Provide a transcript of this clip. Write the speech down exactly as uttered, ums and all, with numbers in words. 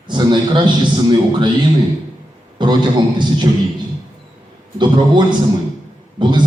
Це найкращі сини України протягом тисячоліть. Добровольцями були.